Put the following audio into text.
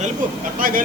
కలుపు కట్టా.